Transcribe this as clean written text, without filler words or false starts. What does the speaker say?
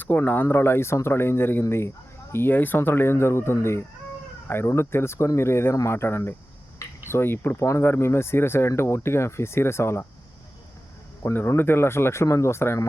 తెలుసుకోండి ఆంధ్రాలో 5 సంవత్సరాలు ఏం జరిగింది, ఈ 5 సంవత్సరాలు ఏం జరుగుతుంది, అవి రెండు తెలుసుకొని మీరు ఏదైనా మాట్లాడండి. సో ఇప్పుడు పవన్ గారు మీ మీద సీరియస్ అయ్యంటే ఒట్టిగా సీరియస్ అవ్వాలా. కొన్ని 2 లక్షల మంది వస్తారు ఆయన.